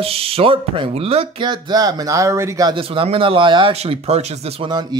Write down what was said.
Short print. Look at that, man. I already got this one. I'm going to lie. I actually purchased this one on